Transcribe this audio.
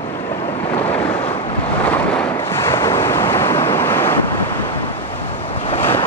(no speech)